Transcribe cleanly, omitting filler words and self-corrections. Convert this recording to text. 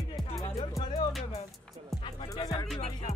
खड़े हो गए मैम।